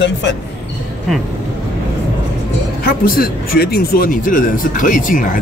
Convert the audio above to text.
身份。他不是决定说你这个人是可以进来。